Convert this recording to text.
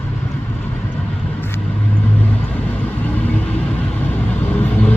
(no speech)